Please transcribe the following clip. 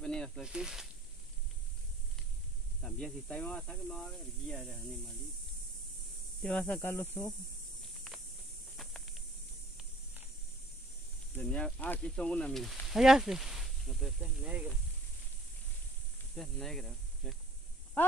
Venir hasta aquí. También si está ahí me va a sacar, me va a ver guía el animalito. Te va a sacar los ojos. Venía, ah, aquí está una, mira. Allá sí. No, pero esta es negra. Esta es negra. ¿Eh?